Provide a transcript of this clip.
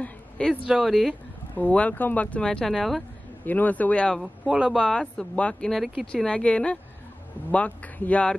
It's Jody. Welcome back to my channel. You know, so we have Polo Boss back in the kitchen again. Backyard.